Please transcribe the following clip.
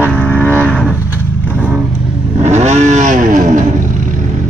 (no speech)